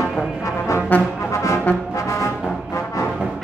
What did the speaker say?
(no speech)